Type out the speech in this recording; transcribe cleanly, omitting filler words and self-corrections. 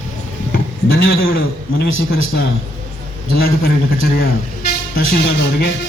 ಧನ್ಯವಾದಗಳು. ಮನವಿ ಸ್ವೀಕರಿಸಿದ ಜಿಲ್ಲಾಧಿಕಾರಿಗಳ ಕಚೇರಿಯ ತಹಶೀಲ್ದಾರ್ ಅವರಿಗೆ.